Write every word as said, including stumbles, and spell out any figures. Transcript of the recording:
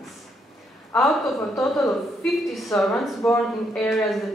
Out of a total of fifty servants born in areas that